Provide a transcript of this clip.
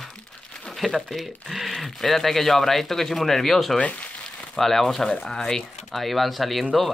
Espérate, espérate que yo abra esto, que soy muy nervioso, ¿eh? Vale, vamos a ver, ahí van saliendo.